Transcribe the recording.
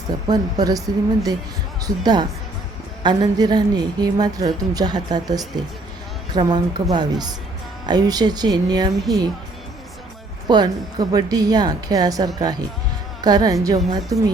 पण परिस्थितीमध्ये सुद्धा आनंदी राहणे हे मात्र तुमच्या हातात असते. क्रमांक 22. आयुष्याचे नियमही पण कबड्डी या खेळासारखा आहे, कारण जेव्हा तुम्ही.